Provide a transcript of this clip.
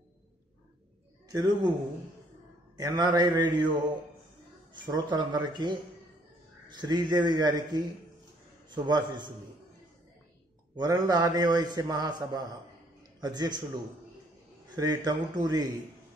Telugu NRI radio శ్రోతలందరికీ శ్రీదేవి గారికి శుభాశీస్సులు. World Aryavysya మహాసభ అధ్యక్షులు శ్రీ టంగుటూరి.